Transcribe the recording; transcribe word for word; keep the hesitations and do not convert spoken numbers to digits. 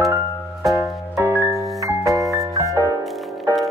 (no speech)